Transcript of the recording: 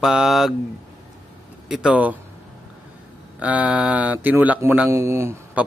Pag ito, tinulak mo ng